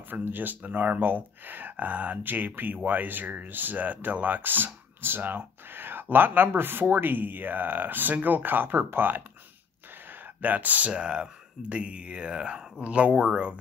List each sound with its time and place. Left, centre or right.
0.1 s speech: right
10.4 s speech: right
10.9 s speech: centre